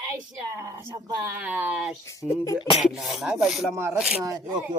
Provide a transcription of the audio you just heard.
आयशा, शाबाश. नाही, नाही, नाही बाई, तुला मारत नाही. ओके.